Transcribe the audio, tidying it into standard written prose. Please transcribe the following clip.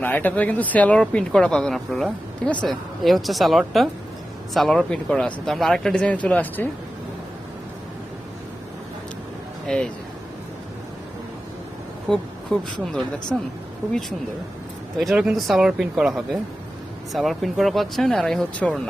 এটাতে কিন্তু সালোয়ার প্রিন্ট করা পাবেন আপনারা, ঠিক আছে? এই হচ্ছে সালোয়ারটা, সালোয়ার প্রিন্ট করা আছে। তো আমরা আরেকটা ডিজাইনে চলে আসছি। এই যে খুব খুব সুন্দর, দেখছেন, খুবই সুন্দর। তো এটারও কিন্তু সালোয়ার প্রিন্ট করা হবে, সালোয়ার প্রিন্ট করা পাচ্ছেন। আর এই হচ্ছে ওড়না।